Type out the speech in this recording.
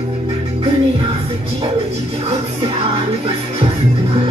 दुनिया से जीत जीती खुद से हारी बस।